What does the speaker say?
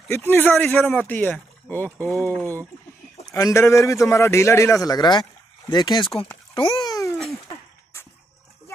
इतनी सारी शर्म आती है। ओहो, अंडरवेयर भी तुम्हारा ढीला ढीला सा लग रहा है, देखें इसको।